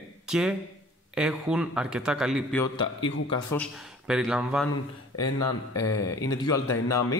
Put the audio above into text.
Και έχουν αρκετά καλή ποιότητα ήχου, καθώς περιλαμβάνουν είναι dual dynamic.